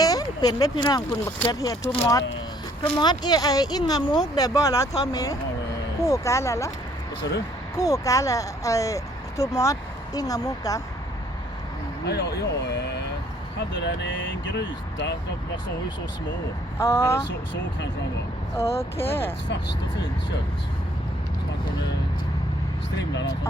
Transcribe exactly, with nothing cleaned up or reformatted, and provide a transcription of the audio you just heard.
เป็นได้อพี่น้องคุณบักเขือเทศ Tomat tomat i ไอ inga mjuk det bara ta med. Har, eh, Koka eller? Vad sa du? Koka eller ไอ tomat inga mjuka. Nej, jag, jag eh, hade den i en gryta. De var så ju så små. Ja. Eller så, så kanske de var. โอเค Väldigt fast och fint kött. Så man kunde strimla dem som.